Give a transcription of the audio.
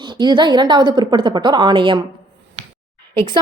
இதுதான் இரண்டாவது பிற்படுத்தப்பட்டோர் ஆணையம். எக்ஸாம்.